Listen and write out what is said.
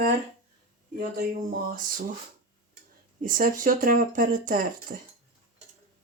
Тепер я даю масло. І це все треба перетерти.